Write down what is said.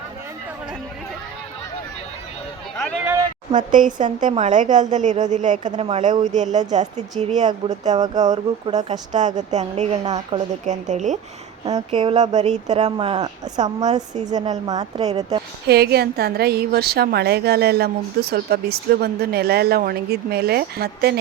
ಮತ್ತು ಈ ಸಂತೆ ಮಳೆಗಾಲದಲ್ಲಿ ಇರೋದಿಲ್ಲ, ಯಾಕಂದರೆ ಮಳೆ ಹುಯ್ದು ಎಲ್ಲ ಜಾಸ್ತಿ ಜಿರಿ ಆಗಿಬಿಡುತ್ತೆ. ಆವಾಗ ಅವ್ರಿಗೂ ಕೂಡ ಕಷ್ಟ ಆಗುತ್ತೆ ಅಂಗಡಿಗಳನ್ನ ಹಾಕೊಳ್ಳೋದಕ್ಕೆ ಅಂತೇಳಿ. ಕೇವಲ ಬರೀ ಈ ಥರ ಸಮ್ಮರ್ ಸೀಸನಲ್ಲಿ ಮಾತ್ರ ಇರುತ್ತೆ. ಹೇಗೆ ಅಂತ ಅಂದರೆ, ಈ ವರ್ಷ ಮಳೆಗಾಲ ಎಲ್ಲ ಮುಗಿದು ಸ್ವಲ್ಪ ಬಿಸಿಲು ಬಂದು ನೆಲ ಎಲ್ಲ ಒಣಗಿದ ಮೇಲೆ ಮತ್ತೆ.